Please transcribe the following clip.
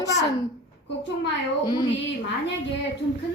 훨씬 걱정 마요. 우리 만약에 돈.